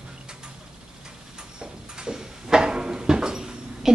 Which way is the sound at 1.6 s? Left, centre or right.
Centre.